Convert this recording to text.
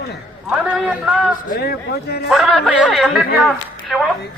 ಮನವಿಯನ್ನ ಕೊಡಬೇಕು. ಎಲ್ಲಿದೆಯಾ ಶಿವು?